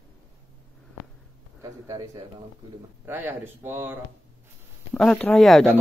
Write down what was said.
Käsi tärisee, täällä on kylmä. Räjähdysvaara. Älä räjäytä.